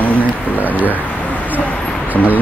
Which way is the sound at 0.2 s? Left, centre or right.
Right.